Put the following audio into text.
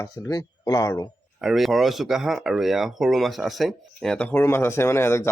ধুই ওলাওঁ। আৰু এই ঘৰৰ চুকা হাঁহ আৰু এয়া সৰু মাছ আছে, ইয়াতে সৰু মাছ আছে, মানে সিহঁতক।